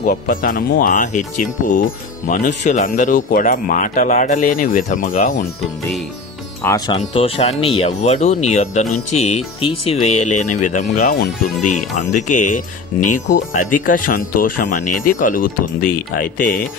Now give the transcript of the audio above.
గొప్పతనము, ఆ హెచ్చింపు మనుష్యులందరూ కూడా మాటలాడలేని విధముగా ఉంటుంది. ఆ సంతోషాన్ని ఎవ్వడూ నీ యొద్ద నుంచి తీసివేయలేని విధముగా ఉంటుంది. అందుకే నీకు అధిక సంతోషం అనేది కలుగుతుంది. అయితే